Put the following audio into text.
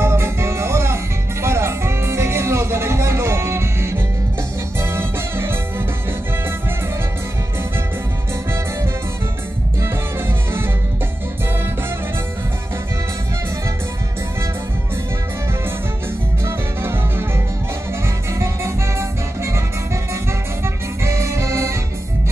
Una hora para seguirlos deleitando.